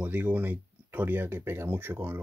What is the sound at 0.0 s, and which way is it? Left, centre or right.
Speech, centre.